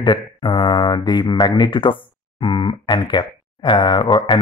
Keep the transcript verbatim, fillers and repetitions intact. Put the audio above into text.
That uh, the magnitude of um, n cap uh, or n.